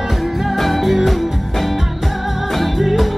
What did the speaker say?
Love you. I love you.